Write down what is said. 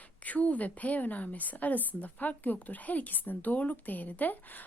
Q ve P önermesi arasında fark yoktur. Her ikisinin doğruluk değeri de